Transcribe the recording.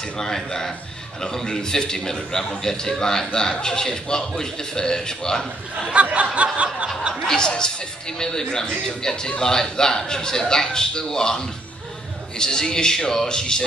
It like that, and 150 milligram will get it like that. She says, what was the first one? He says, 50 milligram, it'll get it like that. She said, that's the one. He says, are you sure? She said,